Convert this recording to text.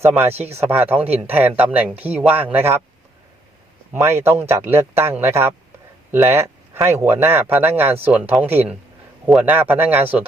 สมาชิกสภาท้องถิ่นแทนตำแหน่งที่ว่างนะครับ ไม่ต้องจัดเลือกตั้งนะครับ และให้หัวหน้าพนักงานส่วนท้องถิ่น หัวหน้าพนักงานส่วน